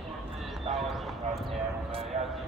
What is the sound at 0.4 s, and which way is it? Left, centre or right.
Horse, centre.